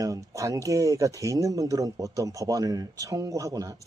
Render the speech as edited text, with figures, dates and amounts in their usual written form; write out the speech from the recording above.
관계가 돼 있는 분들은 어떤 법안을 청구하거나.